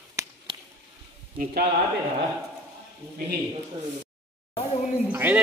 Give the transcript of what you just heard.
చాలా ఆపేరా.